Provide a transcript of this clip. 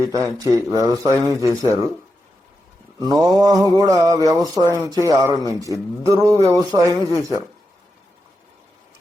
వ్యవసాయమే చేశారు. నోవాహు కూడా వ్యవసాయం చేయి ఆరంభించి, ఇద్దరూ వ్యవసాయమే చేశారు.